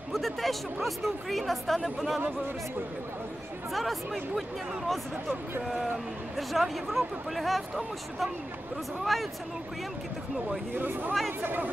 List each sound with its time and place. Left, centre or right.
0.1 s speech: centre
3.7 s speech: centre
6.3 s speech: centre
10.7 s speech: right